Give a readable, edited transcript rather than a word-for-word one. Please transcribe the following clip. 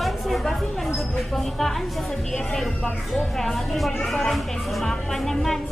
Sir, basin man gud og pangitaan ka sa DFA og bag-o kay ang atong bag-o karon kay si Mapa naman.